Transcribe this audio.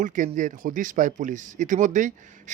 কেন্দ্রের হদিশ পায় পুলিশ। ইতিমধ্যেই।